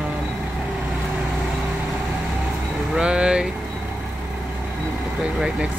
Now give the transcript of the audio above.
Right, look like right next.